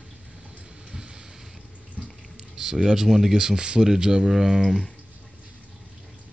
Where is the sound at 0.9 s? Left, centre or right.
Centre.